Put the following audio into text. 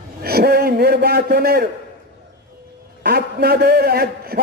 সেই নির্বাচনের আপনাদের এক।